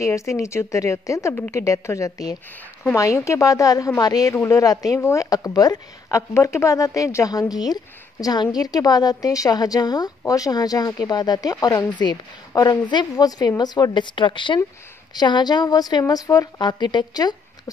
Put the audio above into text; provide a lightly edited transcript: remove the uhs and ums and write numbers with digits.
Stair से नीचे उतरे होते हैं तब उनकी डेथ हो जाती है। हुमायूं के बाद हमारे रूलर आते हैं वो है अकबर। अकबर के बाद आते हैं जहांगीर, जहांगीर के बाद आते हैं शाहजहां और शाहजहां के बाद आते हैं Aurangzeb. Aurangzeb was famous for destruction, Shahjahan was famous for architecture.